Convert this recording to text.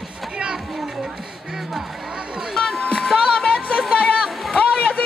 Salametsästäjä. Oi, ja.